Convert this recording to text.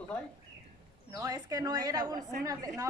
No, es que no era una de, no.